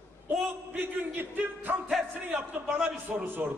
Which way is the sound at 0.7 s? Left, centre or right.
Right.